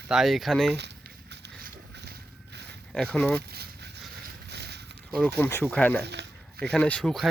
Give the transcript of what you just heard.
তাই এখানে এখনও ওরকম শুকায় না। এখানে শুকায়।